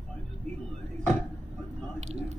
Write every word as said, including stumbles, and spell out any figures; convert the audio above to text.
Find beetle eggs, but not.